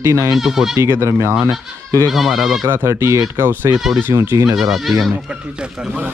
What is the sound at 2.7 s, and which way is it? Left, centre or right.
Speech, right.